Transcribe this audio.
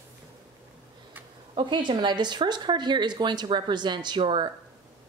Okay, Gemini, this first card here is going to represent your